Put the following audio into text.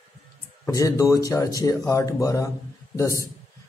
जैसे 2, 4, 6, 8, 12, 10।